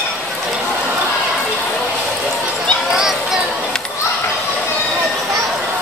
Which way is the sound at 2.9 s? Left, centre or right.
Centre.